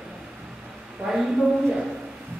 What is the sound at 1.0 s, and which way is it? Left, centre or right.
Speech, centre.